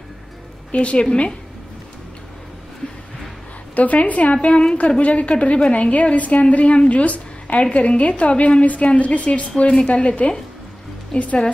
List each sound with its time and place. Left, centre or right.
0.7 s a woman's voice: left
3.7 s a woman's voice: left